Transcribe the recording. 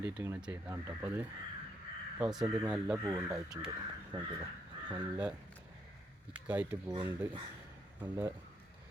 വേണ്ടിയിട്ട് ഇങ്ങനെ ചെയ്തതാണ് കേട്ടോ. അപ്പോൾ അത് പ്രാവശ്യം നല്ല പൂവുണ്ടായിട്ടുണ്ട്. കണ്ടില്ലേ, നല്ല തിക്കായിട്ട് പൂവുണ്ട്. നല്ല.